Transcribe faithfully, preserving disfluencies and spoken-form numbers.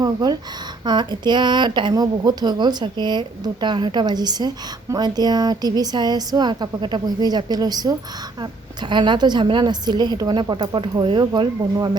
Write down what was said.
হৈ গ'ল। এতিয়া টাইমো বহুত হৈ গ'ল, চাগে দুটা আঢ়ৈটা বাজিছে। মই এতিয়া টিভি চাই আছোঁ আৰু কাপোৰকেইটা বহি বহি জাপি লৈছোঁ। খানাটো ঝামেলা নাছিলে, সেইটো কাৰণে পটাপট হৈও গ'ল বনোৱা।